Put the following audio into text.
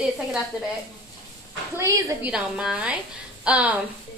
Take it off the back. Please, if you don't mind.